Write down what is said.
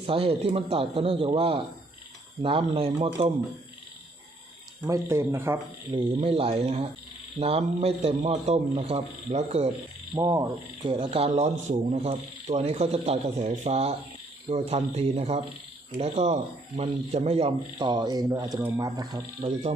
สาเหตุที่มันตัดก็เนื่องจากว่า น้ำในหม้อต้ม ไม่เต็มนะครับ หรือไม่ไหลนะฮะน้ำไม่เต็มหม้อต้มนะครับ แล้วเกิดหม้อเกิดอาการร้อนสูงนะครับ ตัวนี้ก็จะตัดกระแสไฟฟ้าโดยทันทีนะครับ แล้วก็มันจะไม่ยอมต่อเองโดยอัตโนมัตินะครับ เราจะต้อง